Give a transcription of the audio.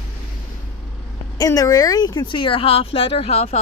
In the rear you can see your half leather, half